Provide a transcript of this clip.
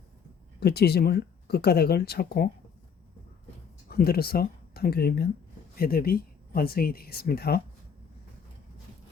끝지점을 끝가닥을 잡고 흔들어서 당겨주면 매듭이 완성이 되겠습니다.